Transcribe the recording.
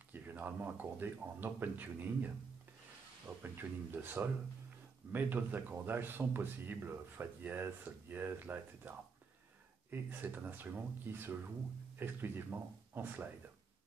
Qui est généralement accordé en open tuning de sol, mais d'autres accordages sont possibles, fa dièse, sol dièse, la, etc. Et c'est un instrument qui se joue exclusivement en slide.